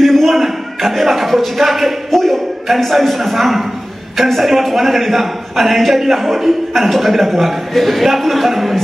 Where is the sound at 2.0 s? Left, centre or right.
Centre.